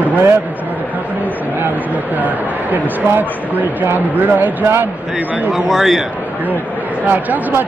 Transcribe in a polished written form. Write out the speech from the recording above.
Web and some other companies, and now we can GetResponse. The great John LoBrutto. Hey, John. Hey, Michael, how are you? Good. Tell us about